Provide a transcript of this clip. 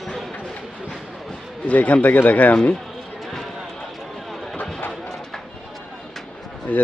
এই যে এখান থেকে দেখাই আমি। এই যে।